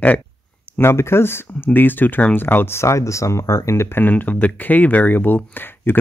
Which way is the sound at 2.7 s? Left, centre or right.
Left.